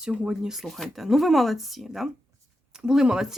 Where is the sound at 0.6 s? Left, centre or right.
Centre.